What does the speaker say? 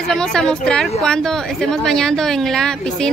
Vamos a mostrar cuando estemos bañando en la piscina.